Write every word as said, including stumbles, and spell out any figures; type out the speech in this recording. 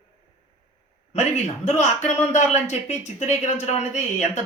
మరి వీళ్ళందరూ ఆక్రమణదారులు అని చెప్పి చిత్రీకరించడం అనేది ఎంత.